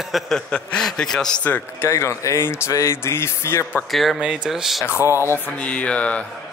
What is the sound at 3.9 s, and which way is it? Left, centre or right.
Speech, centre.